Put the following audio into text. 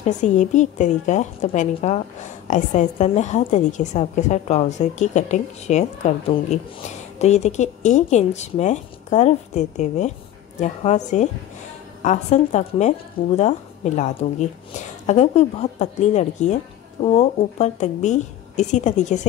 वैसे ये भी एक तरीका है, तो मैंने कहा आहिस्ता आहिस्ता मैं हर तरीके से आपके साथ ट्राउज़र की कटिंग शेयर कर दूँगी। तो ये देखिए 1 इंच में कर्व देते हुए यहाँ से आसन तक मैं पूरा मिला दूँगी। अगर कोई बहुत पतली लड़की है तो वो ऊपर तक भी इसी तरीके से।